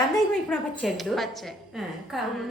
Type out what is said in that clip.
ಅಂಗೈ ಮೈಪುಣ ಪಚ್ಚೆ ಉಂಡು. ಪಚ್ಚೆ.